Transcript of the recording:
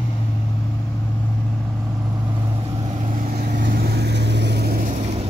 (no speech)